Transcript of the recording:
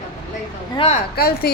હા, કાલથી.